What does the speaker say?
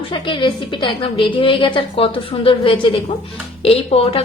শাকের রেসিপিটা একদম রেডি হয়ে গেছে আর কত সুন্দর হয়েছে দেখুন। এই পরোটা।